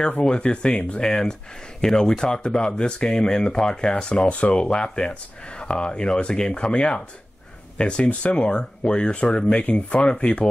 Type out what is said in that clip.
Careful with your themes. And, you know, we talked about this game in the podcast and also Lapdance. You know, it's a game coming out. And it seems similar where you're sort of making fun of people.